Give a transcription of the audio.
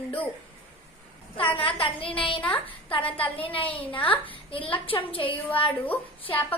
తన తండ్రినైనా తన తల్లినైనా నిర్లక్ష్యం చేయువాడు.